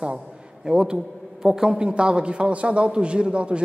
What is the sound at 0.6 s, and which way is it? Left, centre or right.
A man's voice, centre.